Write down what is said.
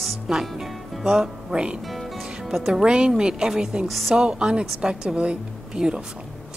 Nightmare, the rain. But the rain made everything so unexpectedly beautiful.